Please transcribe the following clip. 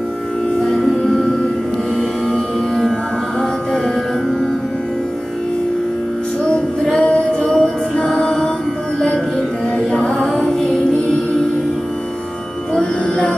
Vande Mataram. शुभ्रज्योत्स्नां पुलकितयामिनी.